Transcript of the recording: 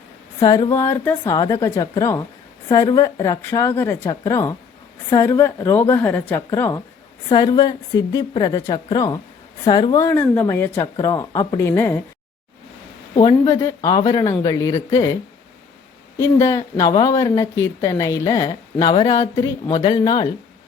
சர்வார்த்த சாதக சக்கரம், சர்வ ரக்ஷாகர சக்கரம், சர்வ ரோகஹர சக்கரம், சர்வ சித்திப்பிரத சக்கரம், சர்வானந்தமய சக்கரம் அப்படின்னு 9 ஆவரணங்கள் இருக்கு. இந்த நவாவரண கீர்த்தனையில நவராத்திரி முதல் நாள்.